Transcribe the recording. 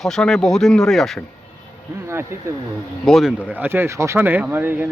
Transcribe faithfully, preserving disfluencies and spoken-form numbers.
শ্মশানে বহুদিন ধরেই আসেন? হুম, আছি তো বহুদিন। বহুদিন ধরে। আচ্ছা, এই শ্মশানে আমার এখানে।